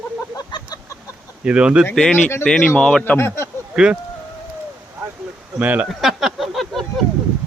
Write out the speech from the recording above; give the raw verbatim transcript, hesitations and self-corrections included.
இது வந்து தேனி தேனி மாவட்டம்க்கு மேலே.